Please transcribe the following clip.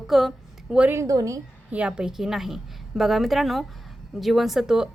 क वरील दोन्ही यापैकी नाही. बघा मित्रांनो, जीवनसत्व.